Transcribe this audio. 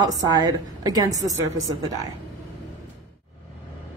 Outside against the surface of the die.